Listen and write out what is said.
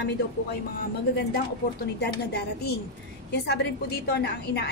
Daw po kayo mga magagandang oportunidad na darating. Kaya sabi rin po dito na ang